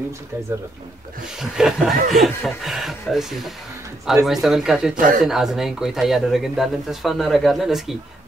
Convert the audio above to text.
ስልክ አይዘረፍም ነበር። እሺ አድማጭ ተመልካቾቻችን፣ አዝናኝ ቆይታ እያደረግን እንዳለን ተስፋ እናደርጋለን። እስኪ።